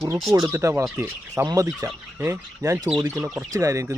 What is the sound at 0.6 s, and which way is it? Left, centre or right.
Speech, right.